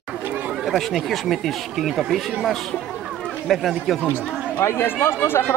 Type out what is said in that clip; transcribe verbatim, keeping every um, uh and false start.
Και θα συνεχίσουμε τις κινητοποιήσεις μας μέχρι να δικαιωθούμε. Ο αγιασμός πόσα χρόνια.